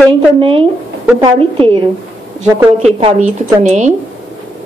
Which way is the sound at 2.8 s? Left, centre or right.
Right.